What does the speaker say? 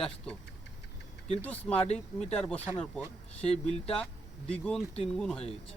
আসতো, কিন্তু smart meter বসানোর পর সেই বিলটা দ্বিগুণ তিনগুণ হয়ে গেছে।